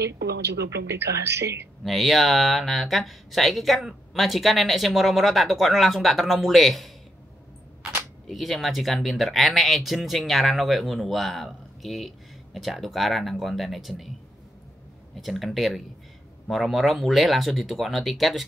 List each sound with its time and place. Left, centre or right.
0.7 s speech: right
1.9 s speech: centre
8.3 s speech: centre
15.1 s speech: centre